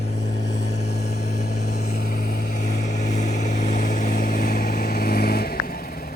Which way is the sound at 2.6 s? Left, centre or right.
Left.